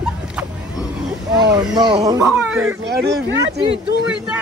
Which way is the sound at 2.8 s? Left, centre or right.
Right.